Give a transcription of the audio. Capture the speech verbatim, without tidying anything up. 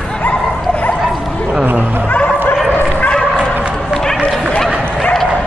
Uh.